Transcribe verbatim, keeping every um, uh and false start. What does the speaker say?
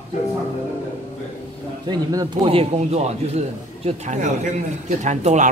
所以你们的迫切工作就是就弹这个，就弹哆啦。